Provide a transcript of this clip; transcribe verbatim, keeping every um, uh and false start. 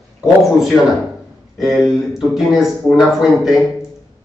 ¿Cómo funciona? El, tú tienes una fuente.